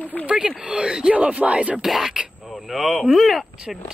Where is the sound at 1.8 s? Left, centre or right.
Centre.